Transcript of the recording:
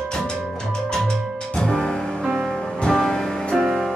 (no speech)